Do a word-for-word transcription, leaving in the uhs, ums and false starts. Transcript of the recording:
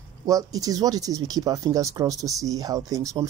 Well, it is what it is. We keep our fingers crossed to see how things unfold.